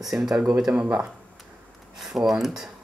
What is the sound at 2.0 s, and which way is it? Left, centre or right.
Speech, centre.